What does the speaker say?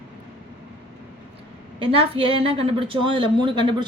N of ஏ என்ன கண்டுபிடிச்சோம்? இதில் மூணு கண்டுபிடிச்சோம்.